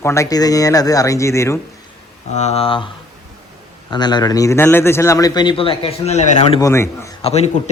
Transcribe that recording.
Contact ചെയ്ത് കഴിഞ്ഞാൽ അത് അറേഞ്ച് ചെയ്ത് തരും. അത് നല്ല പരിപാടി. ഇതിനെല്ലാം ഇത് വെച്ചാൽ നമ്മളിപ്പോൾ ഇനിയിപ്പോൾ വെക്കേഷനല്ലേ വരാൻ വേണ്ടി പോകുന്നത്. അപ്പോൾ ഇനി.